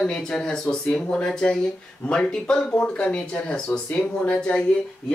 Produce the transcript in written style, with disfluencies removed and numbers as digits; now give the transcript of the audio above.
Nature है so same होना चाहिए, मल्टीपल बॉन्ड का नेचर है सो सेम होना चाहिए।